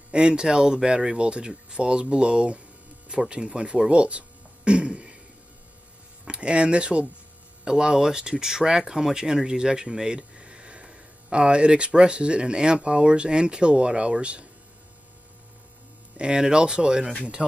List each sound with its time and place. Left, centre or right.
0.1 s speech: centre
4.6 s throat clearing: centre
6.2 s speech: right
16.2 s speech: centre